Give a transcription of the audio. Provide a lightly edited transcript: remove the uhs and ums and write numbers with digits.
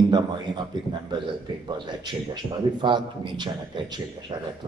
Mind a mai napig nem vezették be az egységes tarifát, nincsenek egységes elektromos.